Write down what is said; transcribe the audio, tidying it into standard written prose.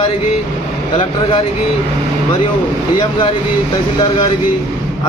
గారికి, కలెక్టర్ గారికి మరియు డిఎం గారికి, తహసీల్దార్ గారికి.